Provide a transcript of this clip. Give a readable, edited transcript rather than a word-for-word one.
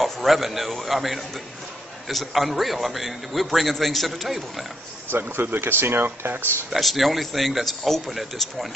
Revenue, I mean, is unreal. I mean, we're bringing things to the table now. Does that include the casino tax? That's the only thing that's open at this point.